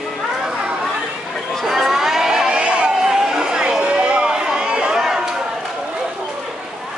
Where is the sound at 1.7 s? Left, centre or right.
Centre.